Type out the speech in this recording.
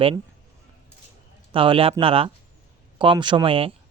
তাহলে আপনারা কম সময়ে।